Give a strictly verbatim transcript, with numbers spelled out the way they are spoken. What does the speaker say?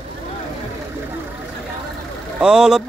All aboard.